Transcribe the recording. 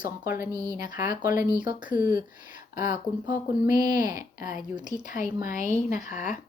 2 กรณีนะคะ กรณีก็คือ คุณพ่อคุณแม่อยู่ที่ไทยไหมนะคะ